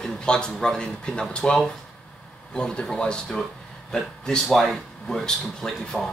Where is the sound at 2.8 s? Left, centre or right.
Centre.